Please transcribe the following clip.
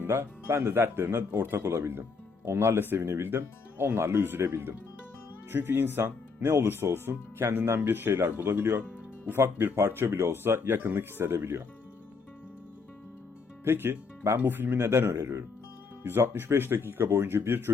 Ben de dertlerine ortak olabildim. Onlarla sevinebildim, onlarla üzülebildim. Çünkü insan ne olursa olsun kendinden bir şeyler bulabiliyor, ufak bir parça bile olsa yakınlık hissedebiliyor. Peki ben bu filmi neden öneriyorum? 165 dakika boyunca bir